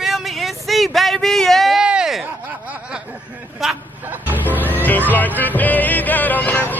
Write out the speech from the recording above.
Feel me? NC, baby, yeah. Just like the day that I met.